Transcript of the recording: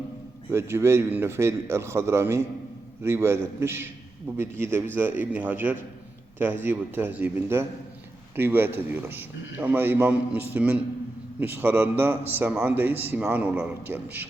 Ve Cübeyr bin Nüfeyr el-Hadrami rivayet etmiş. Bu bilgiyi de bize İbn Hacer Tehzib-ü Tehzibinde rivayet ediyorlar. Ama İmam Müslim'in nüshalarında Sem'an değil Sim'an olarak gelmiş.